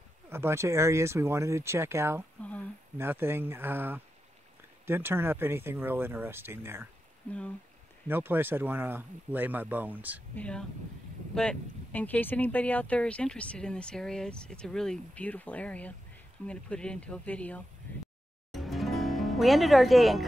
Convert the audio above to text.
A bunch of areas we wanted to check out. Nothing, didn't turn up anything real interesting there. No. No place I'd want to lay my bones. Yeah. But in case anybody out there is interested in this area, it's a really beautiful area. I'm going to put it into a video. We ended our day in